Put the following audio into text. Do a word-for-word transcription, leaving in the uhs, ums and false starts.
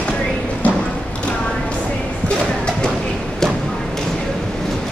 Three, four, five, six, seven, eight. One, two.